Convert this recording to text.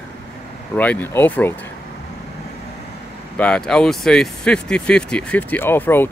riding off-road. But I will say 50-50, 50 off-road.